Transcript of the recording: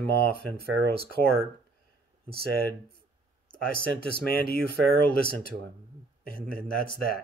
Off in Pharaoh's court and said, I sent this man to you, Pharaoh, listen to him. And then that's that.